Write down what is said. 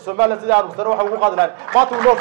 Somaliland sidii aanu sare waxa ugu qaadi lahayn maanta uu noo.